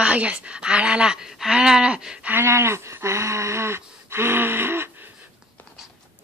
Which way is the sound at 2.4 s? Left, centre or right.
Right.